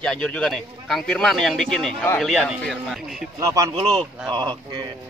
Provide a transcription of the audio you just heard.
Cianjur juga nih. Kang Firman yang bikin nih, Aprilia nih. 80. Oke.